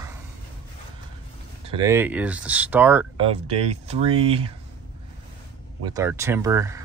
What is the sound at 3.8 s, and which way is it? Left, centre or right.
Speech, centre.